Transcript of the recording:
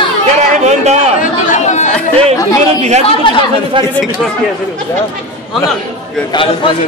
के राखेको भयो नि त? ए मेरो भिनाजुको विश्वास छैन, साथीको विश्वास के यसरी हुन्छ?